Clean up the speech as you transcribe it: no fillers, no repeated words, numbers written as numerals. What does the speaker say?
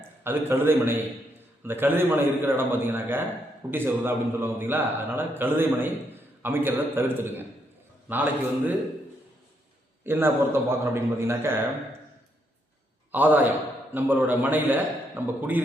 அது கழுதை மனை. அந்த கழுதை மனை இருக்கிற இடம் பார்த்தீங்கன்னாக்கா குட்டி செவரு தான் அப்படின்னு சொல்லுவாங்க பார்த்தீங்களா? அதனால் கழுதை மனை அமைக்கிறத தவிர்த்துடுங்க. நாளைக்கு வந்து என்ன பொருத்தம் பார்க்கணும் அப்படின்னு பார்த்தீங்கன்னாக்கா, ஆதாயம். நம்மளோட மனையில் நம்ம குடியிருக்க.